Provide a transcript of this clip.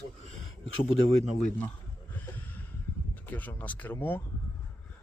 Якщо буде видно, видно. Таке вже в нас кермо.